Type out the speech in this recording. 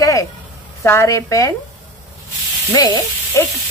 है, सारे पेन में एक।